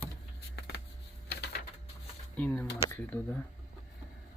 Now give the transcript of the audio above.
І нема сліду, да?